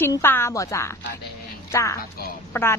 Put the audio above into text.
ชิ้นปลาบ่จ้ะ ปลาแดง จ้ะ ปลากรอบ ปลา